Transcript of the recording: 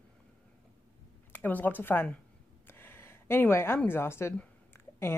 It was lots of fun. Anyway, I'm exhausted.